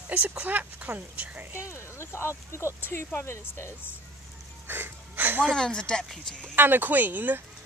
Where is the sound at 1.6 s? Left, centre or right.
Left.